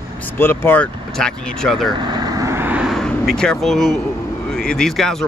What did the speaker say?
Split apart, attacking each other. Be careful who these guys are.